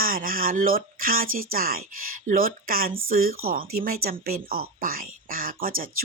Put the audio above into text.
นะคะลดค่าใช้จ่าย ลดการซื้อของที่ไม่จำเป็นออกไปนะคะก็จะ